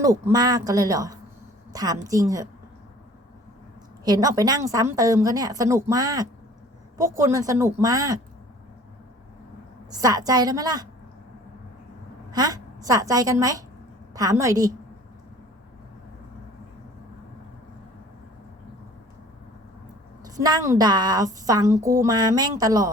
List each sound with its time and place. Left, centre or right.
0.0 s a woman's voice: centre
4.0 s a woman's voice: centre
10.0 s a woman's voice: centre
12.3 s a woman's voice: centre
20.2 s a woman's voice: centre